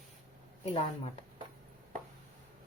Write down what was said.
ఇలా అన్నమాట.